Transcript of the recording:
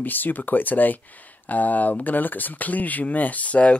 Be super quick today. We're going to look at some clues you missed. So,